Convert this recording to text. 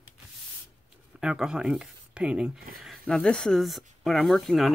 Alcohol ink painting. Now this is what I'm working on.